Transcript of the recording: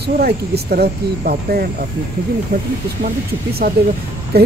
हो रहा है कि इस तरह की बातें, क्योंकि मुख्यमंत्री नीतीश कुमार भी चुप्पी साधे हुए कहीं।